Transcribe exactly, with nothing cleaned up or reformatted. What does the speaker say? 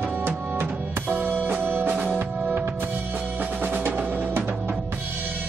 (no speech)